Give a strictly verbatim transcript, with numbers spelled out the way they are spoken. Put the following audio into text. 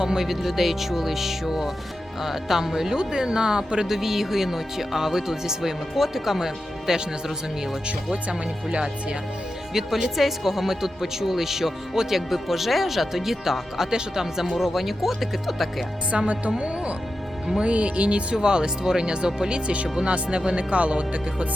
Ми від людей чули, що е, там люди на передовій гинуть, а ви тут зі своїми котиками. Теж не зрозуміло, чого ця маніпуляція. Від поліцейського ми тут почули, що от якби пожежа, тоді так, а те, що там замуровані котики, то таке. Саме тому ми ініціювали створення зоополіції, щоб у нас не виникало от таких от.